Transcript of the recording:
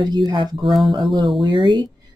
Of you have grown a little weary.